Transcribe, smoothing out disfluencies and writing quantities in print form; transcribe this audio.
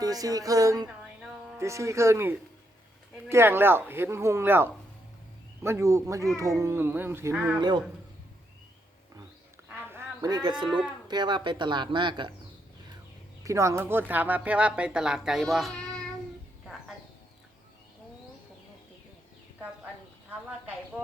ตี 4 ครึ่ง ตี 4 ครึ่งนี่ แจ้งแล้ว เห็นหุงแล้ว มาอยู่ทงมันเห็นหุงเร็ว มื้อนี้ก็สรุปแพรว่าไปตลาดมากอะพี่น้องลางคนถามว่าแพรว่าไปตลาดไกลบ่ กะอันโอ้ยผมลูกติดอยู่กับอันถามว่าไก่บ่